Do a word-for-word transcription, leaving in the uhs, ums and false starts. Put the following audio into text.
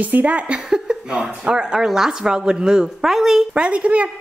You see that? No. Our, our last rug would move. Riley, Riley, come here.